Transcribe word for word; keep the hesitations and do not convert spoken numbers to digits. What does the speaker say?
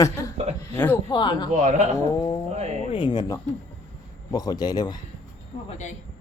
ลูกพ่อเนาะ บ่นะ โอ้ยเงินเนาะบ่เข้าใจเลยว่ะ พ่อเข้าใจ